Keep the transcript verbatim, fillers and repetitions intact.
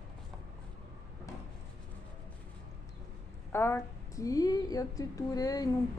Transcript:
Aqui eu triturei num.